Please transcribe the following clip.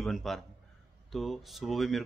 बन पा रहा हूँ। तो सुबह भी मेरे।